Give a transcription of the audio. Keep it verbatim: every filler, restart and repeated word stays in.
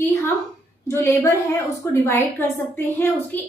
कि हम जो लेबर है उसको डिवाइड कर सकते हैं उसकी।